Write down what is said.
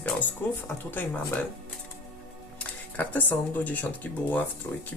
Związków, a tutaj mamy kartę sądu, dziesiątki buław, trójki.